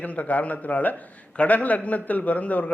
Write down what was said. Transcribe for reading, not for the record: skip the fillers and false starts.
காரணத்தினால கடக லக்னத்தில் பிறந்தவர்கள்.